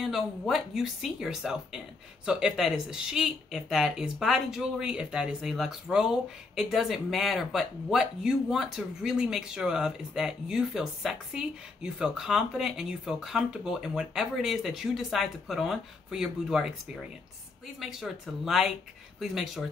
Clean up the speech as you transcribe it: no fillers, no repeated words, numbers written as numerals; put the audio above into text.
On what you see yourself in. So if that is a sheet, if that is body jewelry, if that is a luxe robe, it doesn't matter. But what you want to really make sure of is that you feel sexy, you feel confident, and you feel comfortable in whatever it is that you decide to put on for your boudoir experience. Please make sure to like, please make sure